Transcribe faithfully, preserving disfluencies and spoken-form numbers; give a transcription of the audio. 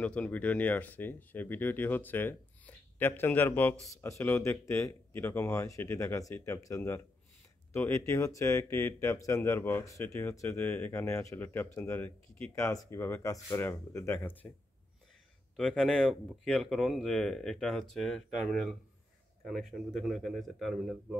নতুন ভিডিও নিয়ে আসছি। সেই ভিডিওটি হচ্ছে tap changer box আসলেও দেখতে কীরকম হয় সেটি দেখাচ্ছি। ট্যাপ চেঞ্জার, তো এটি হচ্ছে একটি tap changer box. সেটি হচ্ছে যে এখানে আসলে ট্যাপ চেঞ্জারের কী কী কাজ, কিভাবে কাজ করে আমি আপনাদের দেখাচ্ছি। তো এখানে খেয়াল করুন যে এটা হচ্ছে টার্মিনাল কানেকশন। দেখুন এখানে হচ্ছে টার্মিনাল ব্লক।